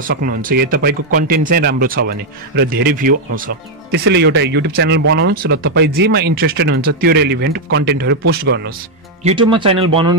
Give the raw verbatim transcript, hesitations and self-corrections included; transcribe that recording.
सक्नुहुन्छ यदि तपाईँको कन्टेन्ट चाहिँ राम्रो छ भने र धेरै भ्यू आउँछ। त्यसैले एउटा युट्युब च्यानल बनाउनुहोस् र तपाईँ जेमा इन्ट्रेस्टेड हुन्छ त्यो रेलिभेन्ट कन्टेन्टहरू पोस्ट गर्नुहोस्। युट्युबमा च्यानल बनाउनु।